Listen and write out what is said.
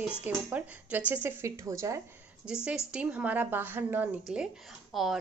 इसके ऊपर, जो अच्छे से फिट हो जाए, जिससे स्टीम हमारा बाहर ना निकले। और।